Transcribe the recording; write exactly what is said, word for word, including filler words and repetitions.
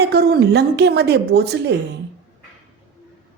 करून लंकेमध्ये पोचले.